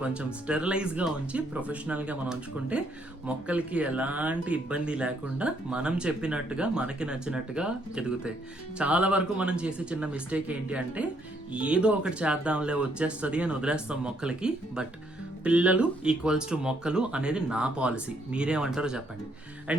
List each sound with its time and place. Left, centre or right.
0.0 s speech: centre